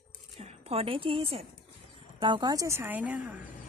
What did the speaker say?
พอได้ที่เสร็จ เราก็จะใช้เนี่ยค่ะ